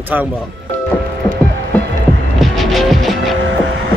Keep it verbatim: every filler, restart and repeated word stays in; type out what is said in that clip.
Talking about.